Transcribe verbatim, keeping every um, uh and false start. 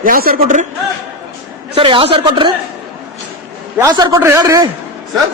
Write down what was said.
ಯಾವ ಸರ್ ಕೊಟ್ರಿ ಸರ್? ಯಾವ ಸರ್ ಕೊಟ್ರಿ? ಯಾವ ಸರ್ ಕೊಟ್ರಿ ಹೇಳ್ರಿ. ಸರ್.